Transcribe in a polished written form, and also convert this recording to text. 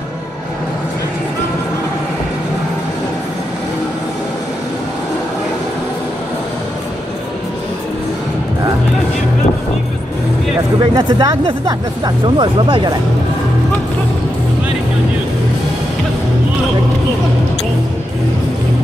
Neskubėk, neatsidenk, neatsidenk, neatsidenk. Šaunuolis, labai gerai.